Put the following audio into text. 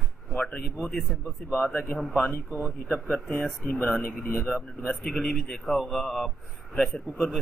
water. ये बहुत ही simple सी बात है कि हम पानी को हीटअप करते हैं स्टीम बनाने के लिए। अगर आपने डोमेस्टिकली भी देखा होगा, आप प्रेशर कुकर को।